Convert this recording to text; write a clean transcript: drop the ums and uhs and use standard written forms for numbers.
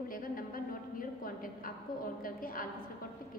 मिलेगा number not in your contact, आपको on करके ऑलवेज रिकॉर्ड पे।